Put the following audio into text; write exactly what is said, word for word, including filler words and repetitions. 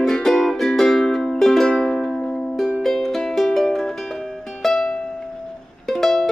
(no speech)